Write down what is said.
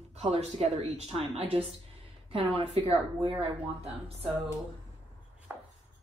Colors together each time. I just kind of want to figure out where I want them. So.